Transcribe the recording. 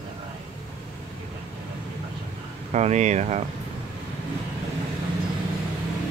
เข้านี่นะครับ